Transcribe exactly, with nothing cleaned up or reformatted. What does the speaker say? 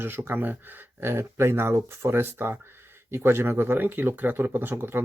Że szukamy e, Plaina lub Foresta i kładziemy go do ręki lub kreatury pod naszą kontrolą.